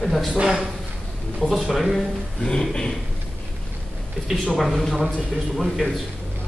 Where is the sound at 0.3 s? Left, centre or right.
Centre.